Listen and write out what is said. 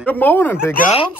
Good morning, Big House.